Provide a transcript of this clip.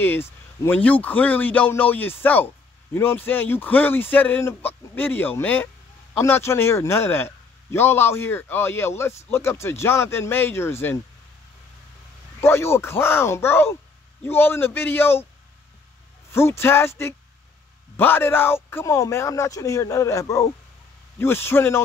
Is when you clearly don't know yourself. You know what I'm saying? You clearly said it in the fucking video, man. I'm not trying to hear none of that. Y'all out here, oh yeah, well, let's look up to Jonathan Majors and bro, you a clown, bro. You all in the video, fruitastic, bought it out. Come on, man. I'm not trying to hear none of that, bro. You was trending on.